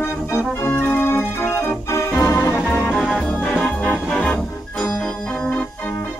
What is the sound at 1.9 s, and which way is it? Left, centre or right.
Organ, left.